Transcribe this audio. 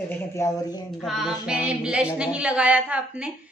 देखें तैयार हो रही है। हाँ, मैंने ब्लश नहीं लगाया था अपने।